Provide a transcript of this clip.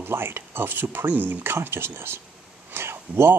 Light of supreme consciousness.